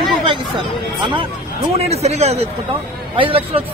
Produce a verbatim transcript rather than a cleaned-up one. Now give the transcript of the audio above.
ఉపయోగిస్తారు అన్న. నువ్వు నేను సరిగా ఎత్తుకుంటావు, ఐదు లక్షలు.